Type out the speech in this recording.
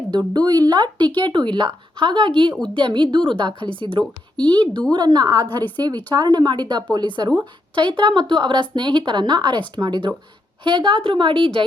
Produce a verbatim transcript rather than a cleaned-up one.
ದುಡ್ಡೂ ಇಲ್ಲ, ಟಿಕೆಟೂ ಇಲ್ಲ. ಹಾಗಾಗಿ ಉದ್ಯಮಿ ದೂರು ದಾಖಲಿಸಿದ್ರು. ಈ ದೂರನ್ನ ಆಧರಿಸಿ ವಿಚಾರಣೆ ಮಾಡಿದ್ದ ಪೊಲೀಸರು ಚೈತ್ರ ಮತ್ತು ಅವರ ಸ್ನೇಹಿತರನ್ನ ಅರೆಸ್ಟ್ ಮಾಡಿದ್ರು. ಹೇಗಾದ್ರೂ ಮಾಡಿ. ಜೈ.